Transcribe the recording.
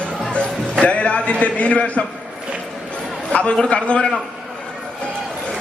ജയരാജിന്റെ മീൻവേഷം. അപ്പൊ ഇങ്ങോട്ട് കടന്നു വരണം.